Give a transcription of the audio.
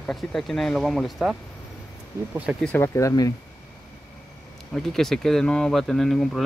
Cajita, aquí nadie lo va a molestar. Y pues aquí se va a quedar, miren. Aquí que se quede, no va a tener ningún problema.